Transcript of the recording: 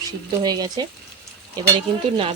সিদ্ধ হয়ে গেছে। এবারে কিন্তু না।